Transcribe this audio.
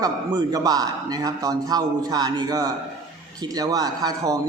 กับหมื่นกว่าบาทนะครับ ตอนเช่าบูชานี่ก็ คิดแล้วว่าค่าทอง